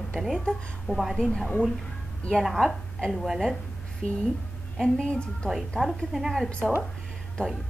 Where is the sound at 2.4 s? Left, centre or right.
Centre.